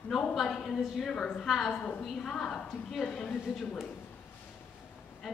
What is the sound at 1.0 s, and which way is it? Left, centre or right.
A woman's voice, centre.